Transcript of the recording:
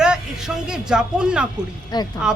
এর সঙ্গে যাপন না করি। একদম।